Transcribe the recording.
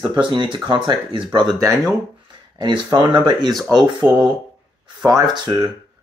The person you need to contact is Brother Daniel, and his phone number is 0452.